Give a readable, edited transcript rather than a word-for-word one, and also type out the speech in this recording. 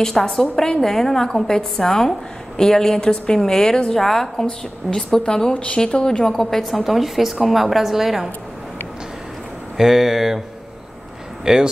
Está surpreendendo na competição e ali entre os primeiros, já como disputando o título de uma competição tão difícil como é o Brasileirão. Eu